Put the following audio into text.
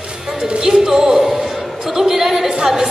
なんていうの、ギフトを届けられるサービス。